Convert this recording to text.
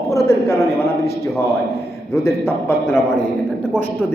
অপরাধের কারণে অনাবৃষ্টি হয়, রোদের তাপমাত্রা বাড়ে, এটা একটা কষ্ট।